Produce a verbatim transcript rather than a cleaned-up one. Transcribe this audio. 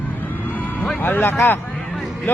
Ala ka.